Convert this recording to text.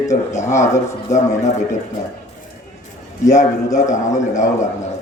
तर 10,000 सुद्धा महिना भेटत नाही. या विरोधात आम्हाला लढावं लागणार आहे.